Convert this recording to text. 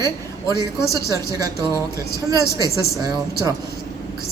어린이 콘서트를 제가 또 이렇게 참여할 수가 있었어요. 그렇죠?